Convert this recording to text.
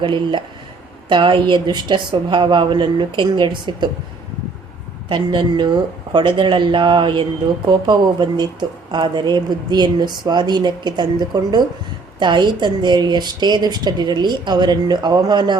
ತಾಯಿಯ ದುಷ್ಟ ಸ್ವಭಾವ ಅವನನ್ನು ಕೆಂಗೆಡಿಸಿತು. ತನ್ನನ್ನು ಹೊಡೆದಳಲ್ಲ ಎಂದು ಕೋಪವೂ ಬಂದಿತು. ಆದರೆ ಬುದ್ಧಿಯನ್ನು ಸ್ವಾಧೀನಕ್ಕೆ ತಂದುಕೊಂಡು ತಾಯಿ ತಂದೆಯರು ಎಷ್ಟೇ ದುಷ್ಟರಿರಲಿ ಅವರನ್ನು ಅವಮಾನ.